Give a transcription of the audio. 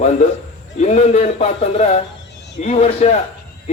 ಒಂದು ಇನ್ನೊಂದು ಏನಪ್ಪಾ ಅಂತಂದ್ರ ಈ ವರ್ಷ.